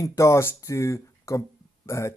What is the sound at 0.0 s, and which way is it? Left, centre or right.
Speech, left.